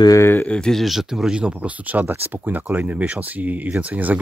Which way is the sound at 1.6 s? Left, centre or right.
Right.